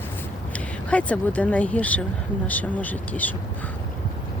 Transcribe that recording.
Хай це буде найгірше в нашому житті, щоб